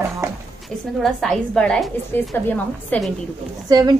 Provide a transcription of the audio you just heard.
इसमें थोड़ा साइज बड़ा है, इसलिए इसका भी अमाउंट 70 रुपीज।